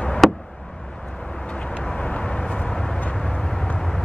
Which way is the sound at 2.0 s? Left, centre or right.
Left.